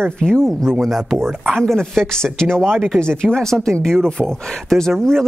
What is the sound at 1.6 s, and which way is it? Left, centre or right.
Speech, centre.